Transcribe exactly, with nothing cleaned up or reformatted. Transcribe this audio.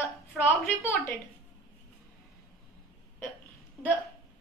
Frog reported. The